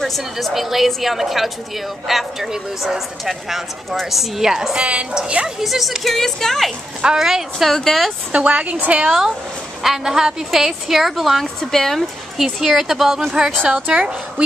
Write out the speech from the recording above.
Person to just be lazy on the couch with you after he loses the 10 pounds, of course. Yes. And yeah, he's just a curious guy. All right, so this, the wagging tail and the happy face here belongs to Bim. He's here at the Baldwin Park Shelter. We